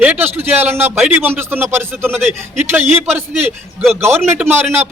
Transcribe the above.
ఏ టెస్టులు చేయాలన్నా బయటికి పంపిస్తున్న పరిస్థితి ఉన్నది. ఇట్లా ఈ పరిస్థితి గవర్నమెంట్ మారినా.